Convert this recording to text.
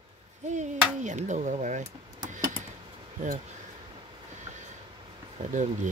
Rảnh luôn rồi các bạn ơi. Phải đơn giản.